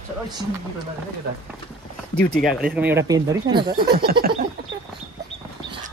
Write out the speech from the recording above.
Duty गएको यसकोमा एउटा pen धरी छैन त।